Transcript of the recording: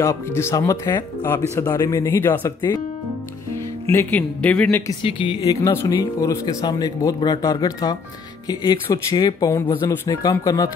आपकी जिसामत है, आप इस अदारे में नहीं जा सकते। लेकिन डेविड ने किसी की एक ना सुनी और उसके सामने एक बहुत बड़ा टारगेट था कि 106 पाउंड वज़न उसने कम करना था।